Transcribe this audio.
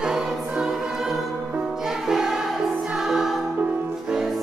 Welt soll hören, der Herr ist da.